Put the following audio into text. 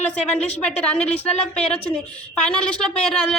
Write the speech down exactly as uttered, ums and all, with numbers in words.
Seven list పెట్టారు. అన్ని లిస్టులలో పేరు వచ్చింది. ఫైనల్ లిస్ట్లో పేరు.